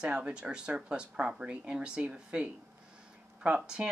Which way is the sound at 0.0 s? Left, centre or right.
Centre.